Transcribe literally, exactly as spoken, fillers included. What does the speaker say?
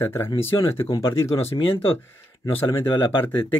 Transmisión o este compartir conocimientos no solamente va la parte técnica.